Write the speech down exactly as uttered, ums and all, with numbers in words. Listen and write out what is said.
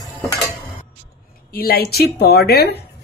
इलायची पाउडर।